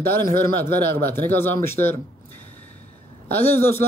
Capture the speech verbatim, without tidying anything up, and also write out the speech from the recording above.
Dərin hörmət və rəğbətini qazanmışdır. Əziz dostlar,